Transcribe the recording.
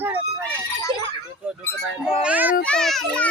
बाळरूपाची.